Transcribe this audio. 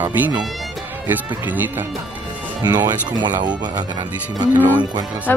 Vino es pequeñita, no es como la uva grandísima que luego encuentras.